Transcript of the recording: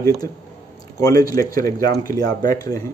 आयोजित college lecture exam के लिए आप बैठ रहे हैं।